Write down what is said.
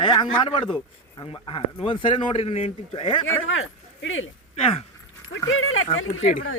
ಏ, ಹಂಗ್ ಮಾಡಬಾರ್ದು. ಹಂಗ ಒಂದ್ಸರಿ ನೋಡ್ರಿ ನನ್ನ ಹೆಂಡತಿ. ಹಿಡೀಲಿ. ಪುಟ್ಟಿ ಹಿಡೀಲ. ಪುಟ್ಟಿ ಹಿಡಿ.